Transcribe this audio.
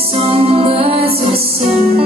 Songbirds who sing.